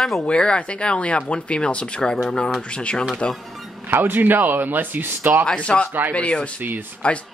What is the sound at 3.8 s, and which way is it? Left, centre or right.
Speech, right.